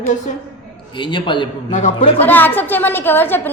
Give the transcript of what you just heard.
చేస్తే ఏం చెప్పాలి చెప్పు. నాకు అప్పుడే సరే, యాక్సెప్ట్ చేయమని నీకు ఎవరు చెప్పి?